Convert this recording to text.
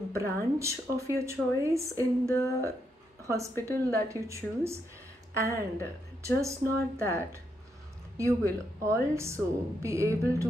Branch of your choice in the hospital that you choose. And just not that, you will also be able to